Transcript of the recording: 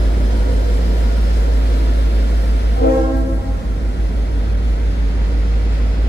(no speech)